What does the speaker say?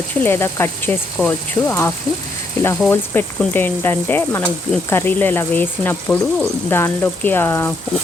లేదా కట్ చేసుకోవచ్చు హాఫ్. ఇలా హోల్స్ పెట్టుకుంటే ఏంటంటే మనం కర్రీలో ఇలా వేసినప్పుడు దానిలోకి.